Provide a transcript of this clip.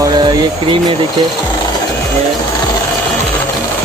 और ये क्रीम है देखिए, ये।